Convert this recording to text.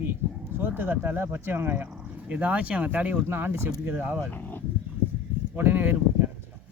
சோத்து கத்தாழ, பச்சை வெங்காயம் ஏதாச்சும் அங்கே தடவி விட்டுனா ஆண்டு செப்டிக்கிறது ஆகாது, உடனே வேர் பிடிக்க ஆரம்பிச்சிடும்.